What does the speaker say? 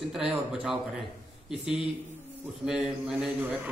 रहें और बचाव करें। इसी उसमें मैंने जो है।